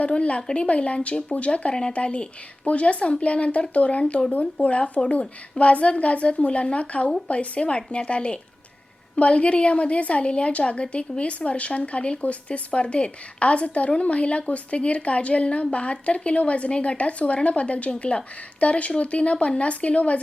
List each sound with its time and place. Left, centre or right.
0.0 s speech: left